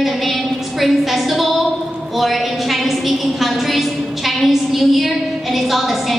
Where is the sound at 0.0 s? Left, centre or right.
Centre.